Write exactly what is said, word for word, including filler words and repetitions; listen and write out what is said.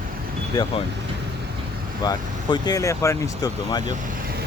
দেখুন, বাট হইতে গেলে একবারে নিস্তব্ধ মাঝে।